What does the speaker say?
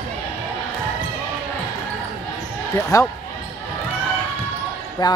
Get help.